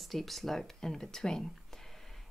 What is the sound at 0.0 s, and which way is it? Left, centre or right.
Speech, centre.